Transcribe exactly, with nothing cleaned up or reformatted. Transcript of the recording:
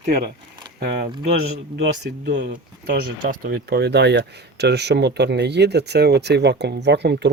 Чотири. Е, Досить до, теж часто відповідає, через що мотор не їде, це оцей вакуум. Вакуум.